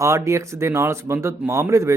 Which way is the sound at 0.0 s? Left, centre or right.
Right.